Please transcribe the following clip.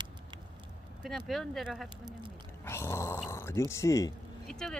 그냥 배운 대로 할 뿐입니다. 아, 역시. 이쪽에.